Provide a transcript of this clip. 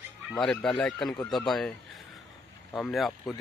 हमारे bell icon को दबाएं। हमने आपको।